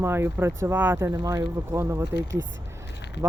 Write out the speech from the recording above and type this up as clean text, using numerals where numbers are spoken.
Маю працювати, не маю виконувати якісь.